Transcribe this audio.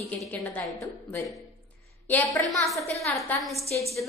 സ്വീകരിക്കേണ്ടതായിട്ടും വരും. ഏപ്രിൽ മാസത്തിൽ നടത്താൻ നിശ്ചയിച്ചിരുന്ന